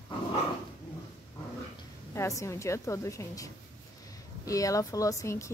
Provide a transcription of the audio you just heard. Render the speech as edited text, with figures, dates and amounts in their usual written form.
É assim o dia todo, gente. E ela falou assim que